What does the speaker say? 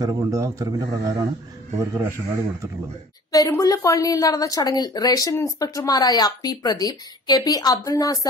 ഉത്തരവുണ്ട്. ആ ഉത്തരവിന്റെ പ്രകാരമാണ് ഇവർക്ക് റേഷൻ കാർഡ് കൊടുത്തിട്ടുള്ളത്. പെരുമ്പുല്ല് കോളനിയിൽ നടന്ന ചടങ്ങിൽ ration ഇൻസ്പെക്ടർമാരായ P Pradeep, KP Abdul Nasar,